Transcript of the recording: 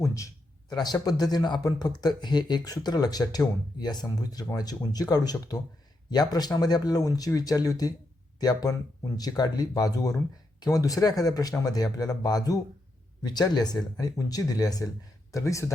उंची. तर अशा पद्धतीनं आपण फक्त हे एक सूत्र लक्षात ठेवून या समभुज त्रिकोणाची उंची काढू शकतो. या प्रश्नामध्ये आपल्याला उंची विचारली होती, ती आपण उंची काढली बाजूवरून, किंवा दुसऱ्या एखाद्या प्रश्नामध्ये आपल्याला बाजू विचारली असेल आणि उंची दिली असेल तरीसुद्धा.